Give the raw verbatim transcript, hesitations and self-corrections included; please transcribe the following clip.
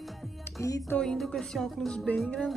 E tô indo com esse óculos bem grandão.